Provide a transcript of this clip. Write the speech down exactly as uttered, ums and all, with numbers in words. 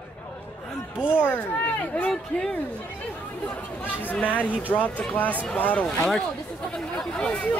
I'm bored. I don't care. She's mad he dropped a glass bottle. I like. No, this is fucking.